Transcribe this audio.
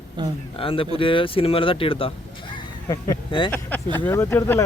എന്താ പുതിയ സിനിമ തട്ടിയെടുത്താ? സിനിമയെ പറ്റിയെടുത്തില്ല.